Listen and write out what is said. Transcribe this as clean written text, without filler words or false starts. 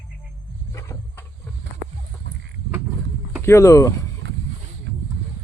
কি হলো?